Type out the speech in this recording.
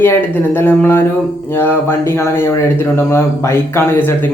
എടുത്തിട്ടുണ്ട്. എന്തായാലും നമ്മളൊരു വണ്ടി കാണാൻ ഞാൻ ഇവിടെ എടുത്തിട്ടുണ്ട്. നമ്മളെ ബൈക്കാണ് കേസ് എടുത്തിരിക്കുന്നത്.